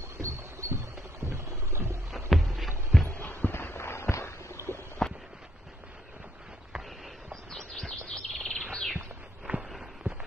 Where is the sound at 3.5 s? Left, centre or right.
Left.